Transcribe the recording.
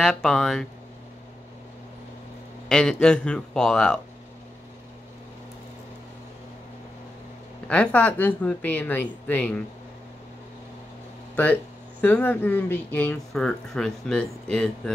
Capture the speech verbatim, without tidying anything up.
Snap on and it doesn't fall out. I thought this would be a nice thing, but something I'm going to be getting for Christmas is a